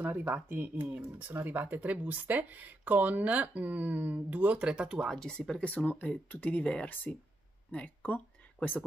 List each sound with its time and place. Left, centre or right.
0.3 s speech: right; by 5.1 s centre
5.1 s speech: centre; by 8.8 s left